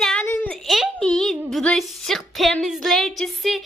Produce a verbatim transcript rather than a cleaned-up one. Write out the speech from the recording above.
Dünyanın en iyi bulaşık temizleyicisi.